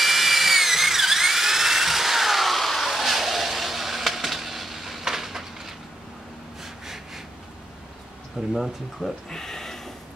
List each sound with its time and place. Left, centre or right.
0.0 s drill: centre
8.4 s speech: centre
9.0 s speech: centre